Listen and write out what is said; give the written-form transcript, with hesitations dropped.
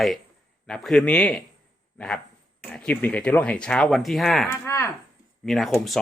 นะครับคืนนี้นะครับคลิปนี้ก็จะลงให้เช้าวันที่ มาค่ะ 5 มีนาคม